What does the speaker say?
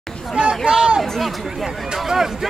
No, you're. And then you do it again.